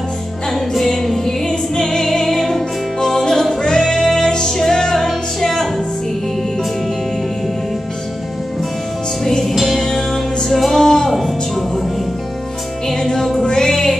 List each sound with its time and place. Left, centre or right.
1.0 s music: centre
1.8 s music: centre
9.6 s music: centre
11.1 s music: centre
12.8 s music: centre